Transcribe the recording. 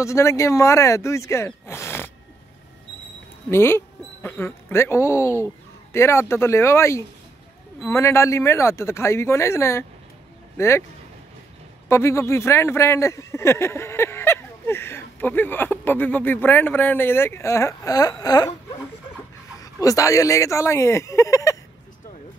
सोचने के मारा है तू इसके नहीं। देख ओ तेरा हाथ तो ले भाई, मैंने डाली मेरे हाथ तो खाई भी कौन है इसने। देख puppy puppy friend friend, puppy puppy puppy friend friend, ये देख। उस्ताद ये लेके चलेंगे।